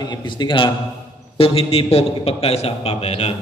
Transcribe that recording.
Imbestigahan kung hindi po makipagkaisa ang pamayanan.